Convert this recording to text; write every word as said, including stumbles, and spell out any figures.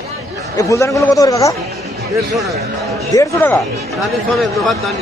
এই ফুলদানিগুলো কত করে কাকা? দেড়শো টাকা। দেড়শো টাকা। দানি সমেত, লোহার দানি।